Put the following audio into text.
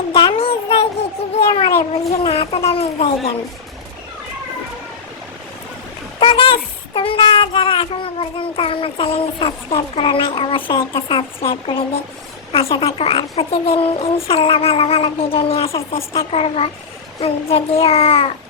Damage দেয় কি কি দিয়ে মারে বুঝি না, এত ড্যামেজ দেয় কেন? তো গাইস, তোমরা যারা এখনো পর্যন্ত আমার চ্যানেল সাবস্ক্রাইব করো নাই, অবশ্যই একটা সাবস্ক্রাইব করে দিয়ে পাশে থাকো। আর প্রতিদিন ইনশাল্লাহ ভালো ভালো ভিডিও নিয়ে আসার চেষ্টা করব, যদিও।